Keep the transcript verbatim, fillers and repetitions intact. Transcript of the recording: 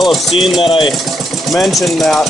Have seen that I mentioned that.